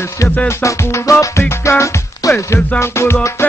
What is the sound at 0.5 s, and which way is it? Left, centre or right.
Music, left.